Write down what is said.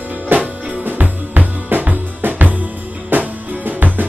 (no speech)